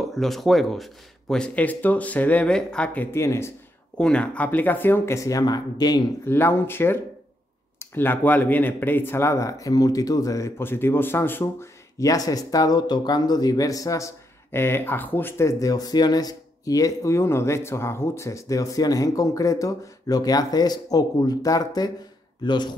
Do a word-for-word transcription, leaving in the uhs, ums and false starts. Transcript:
Los juegos? Pues esto se debe a que tienes una aplicación que se llama Game Launcher, la cual viene preinstalada en multitud de dispositivos Samsung y has estado tocando diversas eh, ajustes de opciones y uno de estos ajustes de opciones en concreto lo que hace es ocultarte los